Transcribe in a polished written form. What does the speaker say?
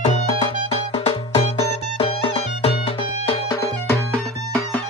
(no speech)